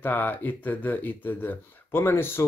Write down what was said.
Itd., itd. Po meni su